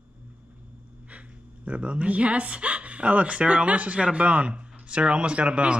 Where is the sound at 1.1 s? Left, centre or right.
Right.